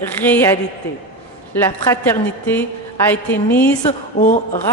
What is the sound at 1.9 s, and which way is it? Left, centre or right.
A woman's voice, centre.